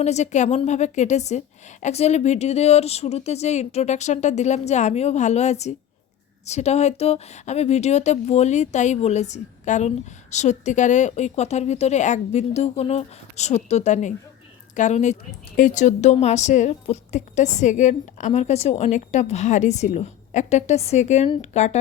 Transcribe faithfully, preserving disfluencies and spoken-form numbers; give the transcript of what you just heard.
যে কেমনভাবে কেটেছে। অ্যাকচুয়ালি ভিডিওর শুরুতে যে ইন্ট্রোডাকশানটা দিলাম যে আমিও ভালো আছি, সেটা হয়তো আমি ভিডিওতে বলি তাই বলেছি, কারণ সত্যিকারে ওই কথার ভিতরে এক বিন্দু কোনো সত্যতা নেই। কারণ এই এই চোদ্দো মাসের প্রত্যেকটা সেকেন্ড আমার কাছে অনেকটা ভারী ছিল। একটা একটা সেকেন্ড কাটা।